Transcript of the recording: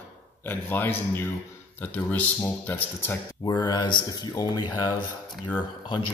advising you that there is smoke that's detected. Whereas if you only have your 100